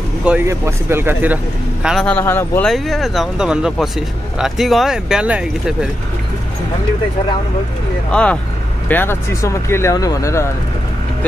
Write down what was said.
गइगएँ पछि बेलुकातिर खानासाना खान बोलाइदिए जाउँ त भनेर पछि राति गएँ, बिहानै आएकी थिएँ फेरि। अँ बिहान चिसोमा के ल्याउनु भनेर।